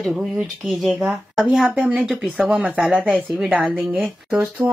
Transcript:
जरूर यूज कीजिएगा। अब यहाँ पे हमने जो पिसा हुआ मसाला था इसे भी डाल देंगे। दोस्तों।